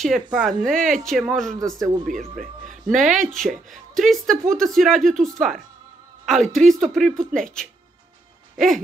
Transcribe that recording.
Pa neće, možeš da se ubiješ, bre. Neće. 300 puta si radio tu stvar, ali 301. put neće. E,